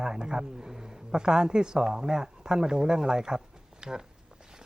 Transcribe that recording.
ได้นะครับ ประการที่สองเนี่ยท่านมาดูเรื่องอะไรครับ ฮะ